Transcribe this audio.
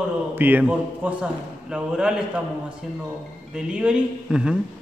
O por cosas laborales estamos haciendo delivery.